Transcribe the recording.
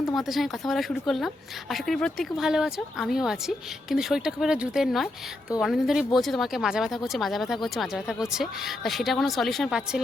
তোমাদের সঙ্গে কথা বলা শুরু করলাম। আশা করি প্রত্যেকে ভালো আছো, আমিও আছি। কিন্তু শরীরটা খুব একটা জুতের নয়। তো অনেকদিন ধরেই বলছে তোমাকে মাজা ব্যথা করছে, মাজা ব্যথা করছে, মাজা ব্যথা করছে। তা সেটা কোনো সলিউশন পাচ্ছিলাম।